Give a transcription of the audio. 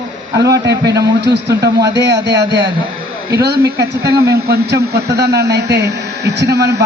అలవాటు అయిపోయినాము, చూస్తుంటాము అదే అదే అదే అదే. ఈరోజు మీకు ఖచ్చితంగా మేము కొంచెం కొత్తదనాన్ని అయితే ఇచ్చినామని.